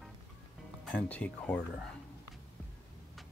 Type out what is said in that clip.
Antique Hoarder.